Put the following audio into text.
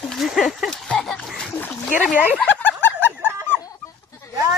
Get him, Yang.